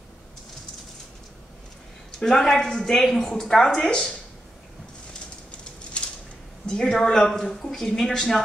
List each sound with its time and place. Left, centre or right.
2.1 s a woman's voice: centre
5.5 s a sound: left
6.6 s a woman's voice: centre